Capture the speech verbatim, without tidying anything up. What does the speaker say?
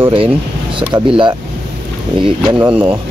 Rin sa kabila, ganon mo.